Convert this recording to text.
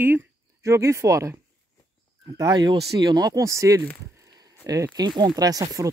E joguei fora. Tá? Eu assim, eu não aconselho quem encontrar essa fruta.